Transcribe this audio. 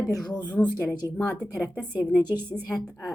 Bir ruzunuz gələcək. Maddi tərəfdən sevinəcəksiniz. Hətta.